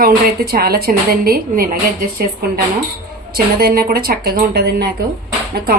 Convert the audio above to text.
Counter అయితే చాలా చిన్నదండి, నేను ఇలాగే అడ్జస్ట్ చేసుకుంటాను. చిన్నదైనా కూడా చక్కగా ఉంటుందండి నాకు.